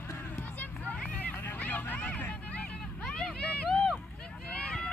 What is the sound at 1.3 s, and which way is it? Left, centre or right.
Vehicle, left.